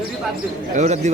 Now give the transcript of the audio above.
ওটা।